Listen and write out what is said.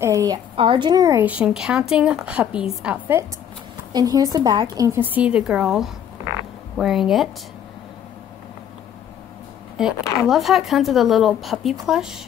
A Our Generation Counting Puppies outfit. And here's the back, and you can see the girl wearing it. And I love how it comes with a little puppy plush.